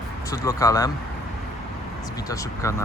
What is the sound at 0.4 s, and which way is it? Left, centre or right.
Speech, centre.